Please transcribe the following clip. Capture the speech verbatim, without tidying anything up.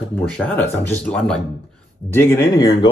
Couple more shout outs. I'm just, I'm like digging in here and going.